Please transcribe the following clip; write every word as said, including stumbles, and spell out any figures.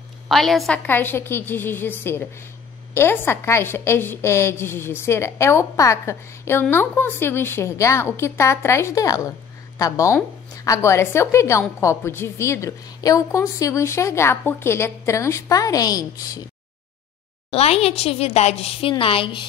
Olha essa caixa aqui de giz de cera. Essa caixa é, é de giz de cera é opaca. Eu não consigo enxergar o que tá atrás dela, tá bom? Agora, se eu pegar um copo de vidro, eu consigo enxergar, porque ele é transparente. Lá em atividades finais,